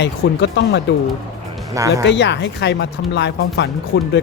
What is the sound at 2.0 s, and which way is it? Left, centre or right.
Speech, left.